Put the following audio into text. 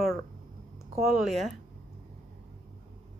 Coal ya.